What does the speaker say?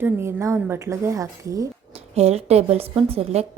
ನೀರನ್ನ ಒಂದು ಬಟ್ಲಿಗೆ ಹಾಕಿ 2 table spoon ಸೆರೆಲ್ಯಾಕ್.